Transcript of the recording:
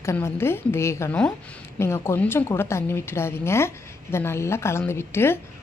Chicken வந்து வேகணும். நீங்கள் கொஞ்சம் கூட தண்ணி விட்டுடாதீங்க. இதை நல்லா கலந்து விட்டு.